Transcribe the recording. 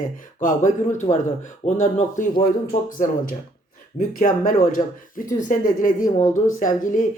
Kavga gürültü vardı. Onlar noktayı koydum, çok güzel olacak. Mükemmel olacak. Bütün sen de dilediğim oldu sevgili.